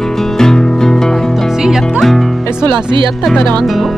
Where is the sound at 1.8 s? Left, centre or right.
Centre.